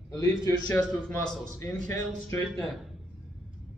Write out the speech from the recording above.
Lift your chest with muscles. Inhale, straight neck.